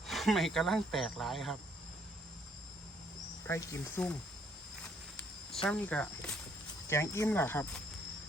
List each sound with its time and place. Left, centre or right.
0.1 s speech: centre
3.4 s speech: centre
5.6 s speech: centre